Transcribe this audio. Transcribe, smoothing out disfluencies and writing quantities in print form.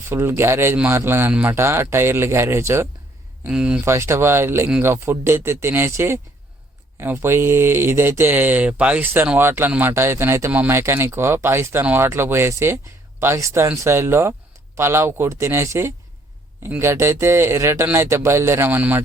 Full garage మారలేదు అనమాట, టైర్ల garage. First of all ఇంకా ఫుడ్ అయితే తినేసి పోయి, ఇదైతే పాకిస్తాన్ హోటల్ అనమాట. ఇతనైతే మా మెకానిక్. పాకిస్తాన్ హోటల్ పోయేసి పాకిస్తాన్ స్టైల్లో పలావ్ కూడా తినేసి ఇంకటైతే రిటర్న్ అయితే బయలుదేరామన్నమాట.